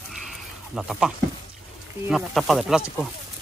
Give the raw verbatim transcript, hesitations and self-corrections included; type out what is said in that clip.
La tapa. Una Sí, la tapa de plástico.